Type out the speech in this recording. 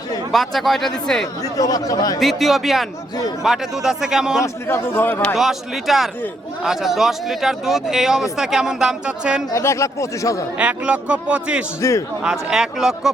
বাচ্চা কয়টা দিছে? দ্বিতীয় বাচ্চা ভাই। দ্বিতীয় বিয়ান। বাটে দুধ আছে কেমন? 10 লিটার দুধ হবে ভাই। 10 লিটার। আচ্ছা, 10 লিটার দুধ। এই অবস্থা কেমন দাম চাচ্ছেন? এটা 1,25,000। 1,25,000। জি। আচ্ছা, 1 লক্ষ।